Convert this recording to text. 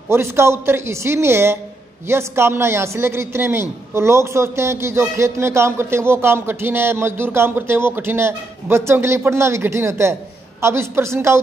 और इसका उत्तर इसी में है, यश कामना, यहाँ से लेकर इतने में ही। तो लोग सोचते हैं कि जो खेत में काम करते हैं वो काम कठिन है, मजदूर काम करते हैं वो कठिन है, बच्चों के लिए पढ़ना भी कठिन होता है। अब इस प्रश्न का।